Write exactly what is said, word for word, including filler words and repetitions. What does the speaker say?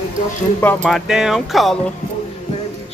About my damn collar.